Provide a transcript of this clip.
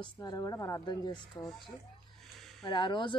వస్తున్నారో కూడా మనం అర్థం చేసుకోవచ్చు. మరి ఆ రోజు.